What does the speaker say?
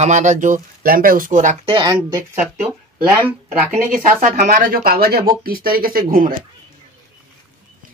हमारा जो लैंप है उसको रखते हैं एंड देख सकते हो लैंप रखने के साथ साथ हमारा जो कागज है वो किस तरीके से घूम रहा है।